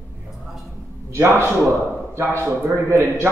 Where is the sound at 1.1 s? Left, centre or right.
Right.